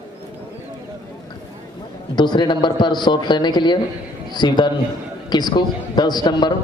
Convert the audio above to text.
दूसरे नंबर पर शॉट लेने के लिए शिवधन किसको 10 नंबर।